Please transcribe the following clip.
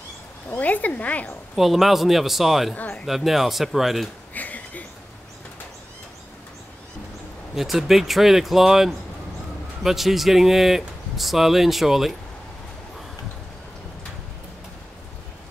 Well, where's the male? Well, the male's on the other side. Oh. They've now separated. It's a big tree to climb, but she's getting there slowly and surely.